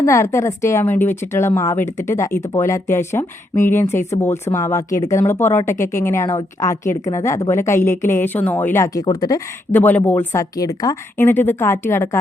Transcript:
നേരത്തെ റെസ്റ്റ് ചെയ്യാൻ വേണ്ടി വെച്ചിട്ടുള്ള മാവ് എടുത്തിട്ട് ഇതുപോലെ അത്യാവശ്യം medium size balls മാവാക്കി എടുക്കുക. നമ്മൾ പൊറോട്ടയ്ക്കൊക്കെ എങ്ങനെയാണോ ആക്കിയെടുക്കുന്നത് അതുപോലെ കയ്യിലേക്ക് ലേശം ഒന്ന് ഓയിലാക്കി കൊടുത്തിട്ട് ഇതുപോലെ ബോൾസ് ആക്കി എടുക്കുക. എന്നിട്ട് ഇത് കാറ്റ് കടക്കാത്ത